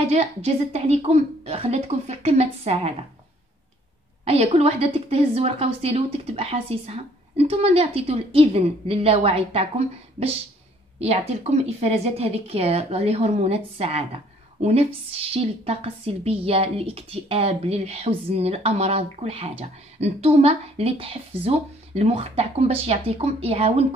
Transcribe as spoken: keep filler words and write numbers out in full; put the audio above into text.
حاجة جازت عليكم خلتكم في قمة السعادة. هيا كل واحدة تهز ورقة وستيلو وتكتب احاسيسها. أنتم اللي عطيتوا الاذن للاوعي تاعكم باش يعطي لكم افرازات هذيك les هرمونات السعادة. ونفس الشيء للطاقة السلبية، الاكتئاب، للحزن، الأمراض، كل حاجة. انتوما اللي تحفزوا المخ تاعكم باش يعطيكم يعاونكم.